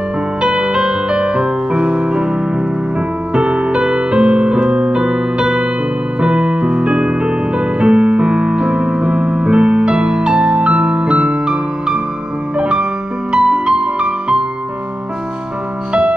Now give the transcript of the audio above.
(no speech)